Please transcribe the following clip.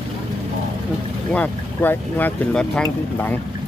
ว่าควายว่าขึ้นรถทางหลัง